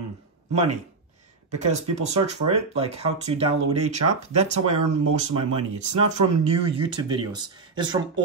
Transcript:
Money. Because people search for it, like how to download HApp. That's how I earn most of my money. It's not from new YouTube videos. It's from